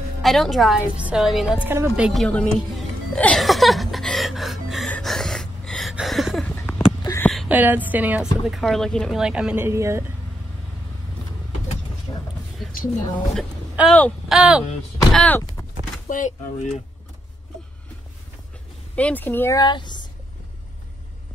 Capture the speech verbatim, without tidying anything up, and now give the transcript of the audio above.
I don't drive, so I mean, that's kind of a big deal to me. My dad's standing outside the car looking at me like I'm an idiot. To know. Oh, oh, oh. Wait. How are you? James, can you hear us?